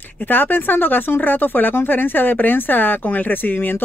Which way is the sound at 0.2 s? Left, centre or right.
Left.